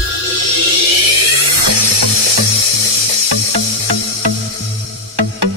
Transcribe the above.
(no speech)